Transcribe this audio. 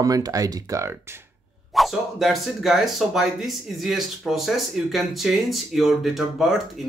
Government ID card. So that's it guys. So by this easiest process you can change your date of birth in